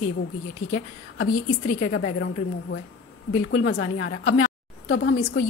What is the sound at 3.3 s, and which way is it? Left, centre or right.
A woman's voice, left.